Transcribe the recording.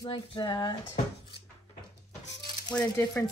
Like that. What a difference.